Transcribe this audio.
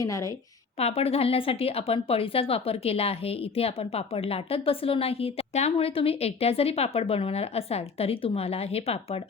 घेणार आहे. पापड घालण्यासाठी आपण पळीचाच वापर केला आहे. इथे आपण पापड लाटत बसलो नाही, त्यामुळे तुम्ही एकट्या जरी पापड बनवणार असाल तरी तुम्हाला हे पापड.